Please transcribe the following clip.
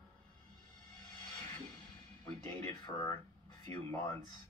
We dated for a few months.